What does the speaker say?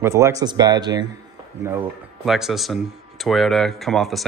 With Lexus badging, you know, Lexus and Toyota come off the same.